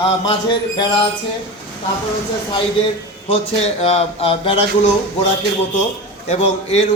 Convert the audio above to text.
মাঝের বেড়া আছে, তারপর হচ্ছে সাইডের হচ্ছে বেড়াগুলো বোরাকের মতো, এবং এর।